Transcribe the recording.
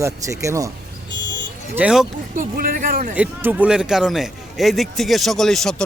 যাচ্ছে কেন? যাই হোক, একটু ভুলের কারণে। একটু ভুলের কারণে। এই দিক থেকে সকলেই সতর্ক।